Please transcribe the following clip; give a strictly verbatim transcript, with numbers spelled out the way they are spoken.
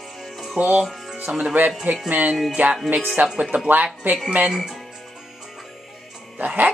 Cool. Some of the red Pikmin got mixed up with the black Pikmin. The heck?